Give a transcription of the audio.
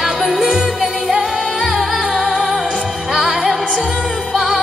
I believe in us. I am terrified.